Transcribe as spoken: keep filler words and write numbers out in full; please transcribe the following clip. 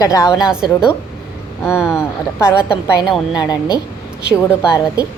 ఇక్కడ రావణాసురుడు పర్వతం పైన ఉన్నాడండి. శివుడు, పార్వతి.